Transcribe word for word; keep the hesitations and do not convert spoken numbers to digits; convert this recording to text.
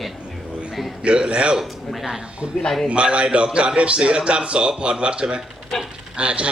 เยอะแล้ว ไม่ได้นะ คุณวิไลเนี่ย มาลัยดอกจาน FC อาจารย์สอพรวัดใช่ไหม อ่าใช่